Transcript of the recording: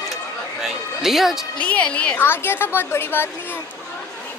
नहीं। ली आज? लिए। आ गया था, बहुत बड़ी बात नहीं है।